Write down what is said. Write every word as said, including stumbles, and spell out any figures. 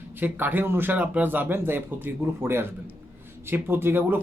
সেই কাঠিন অনুসারে আপনারা যাবেন, যাই পত্রিকাগুলো পড়ে আসবেন। সেই পত্রিকাগুলো।